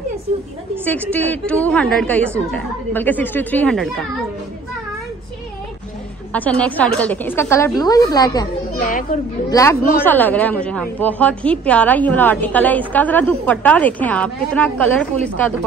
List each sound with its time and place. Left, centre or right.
1.1 s a woman's voice: centre
6.3 s a woman's voice: centre
8.8 s a child's voice: left
9.5 s a woman's voice: centre